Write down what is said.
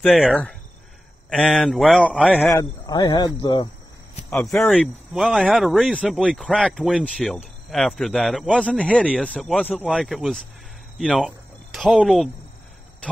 There. And well, I had a reasonably cracked windshield after that. It wasn't hideous. It wasn't like it was, you know, total